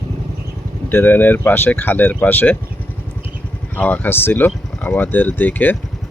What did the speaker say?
ড্রেনের পাশে, খালের পাশে হাওয়া খাচ্ছিল আমাদের দেখে।